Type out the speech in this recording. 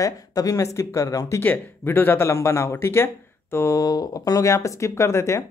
है तभी मैं स्किप कर रहा हूँ, ठीक है, वीडियो ज़्यादा लंबा ना हो, ठीक है। तो अपन लोग यहाँ पे स्किप कर देते हैं।